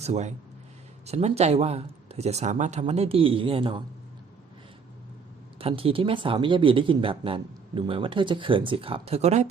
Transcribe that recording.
สวย ฉันมั่นใจว่าเธอจะสามารถทำมันได้ดีอีกแน่นอน ทันทีที่แม่สาวมิยาบิได้ยินแบบนั้น ดูเหมือนว่าเธอจะเขินสิครับ เธอก็ได้